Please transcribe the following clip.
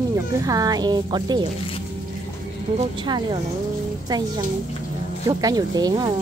Nhỏ cứ hai có đều không có cha liệu nóใจยังcho cái nhiều đen.